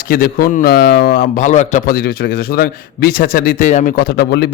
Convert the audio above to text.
আজকে দেখুন ভালো একটা পজিটিভ চলে গেছে। সুতরাং বিচ হ্যাচারিতে আমি কথাটা বলি।